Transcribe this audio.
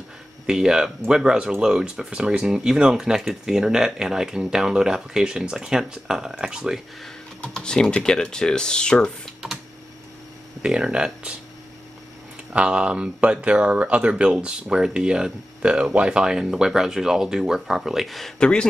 The web browser loads, but for some reason, even though I'm connected to the internet and I can download applications, I can't actually seem to get it to surf the internet. But there are other builds where the Wi-Fi and the web browsers all do work properly. The reason